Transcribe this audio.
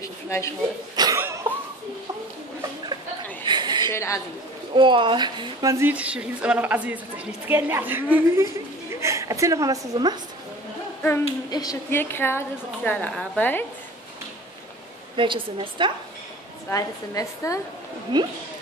Fleischwolf. Schön Assi. Oh, man sieht, Shirin ist immer noch Assi, es hat sich nichts geändert. Erzähl doch mal, was du so machst. Ich studiere gerade Soziale Arbeit. Welches Semester? Zweites Semester. Mhm.